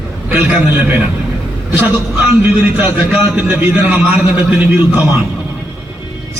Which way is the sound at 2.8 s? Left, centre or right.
Right.